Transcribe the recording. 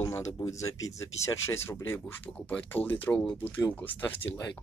Надо будет запить. За 56 рублей будешь покупать пол-литровую бутылку. Ставьте лайк.